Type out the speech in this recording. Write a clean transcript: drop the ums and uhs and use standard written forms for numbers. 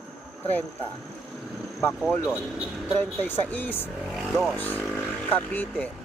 30. Bacolod, 36, 2. Cavite,